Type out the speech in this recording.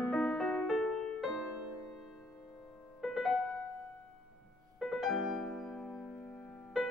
(no speech)